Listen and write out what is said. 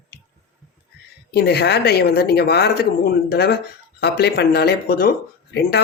இந்த ஹேர் டையை வந்து நீங்கள் வாரத்துக்கு 3 தடவை அப்ளை பண்ணாலே போதும். ரெண்டாவது.